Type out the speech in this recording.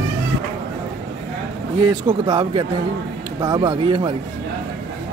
ये इसको किताब कहते हैं जी, किताब आ गई है हमारी।